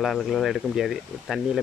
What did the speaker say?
ஆளுங்களால் எடுக்க முடியாது. தண்ணியில்.